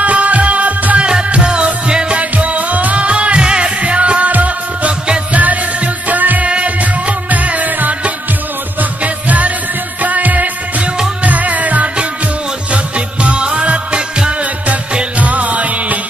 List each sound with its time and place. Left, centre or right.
0.0 s music: right
2.3 s music: right
15.1 s music: right